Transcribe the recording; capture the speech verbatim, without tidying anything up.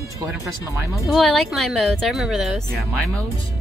Go ahead and press on the My Modes. Oh, I like My Modes. I remember those. Yeah, My Modes.